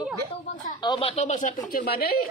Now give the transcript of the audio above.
Atubang sa Oh, bato ba sa picture ba day?